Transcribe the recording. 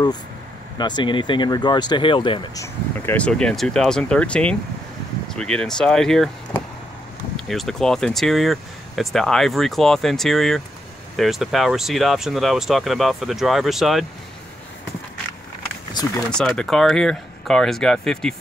Roof. Not seeing anything in regards to hail damage. Okay, so again, 2013. So we get inside here. Here's the cloth interior. It's the ivory cloth interior. There's the power seat option that I was talking about for the driver's side. So we get inside the car here. The car has got